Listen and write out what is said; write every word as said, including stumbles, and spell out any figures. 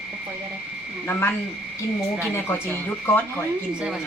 ค่อยก็ได้ น้ำมันกินหมูกินอะไรก็สิหยุดก้อนข่อยกินหมู